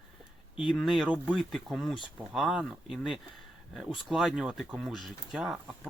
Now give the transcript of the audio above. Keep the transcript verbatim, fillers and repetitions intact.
І не робити комусь погано, і не ускладнювати комусь життя, а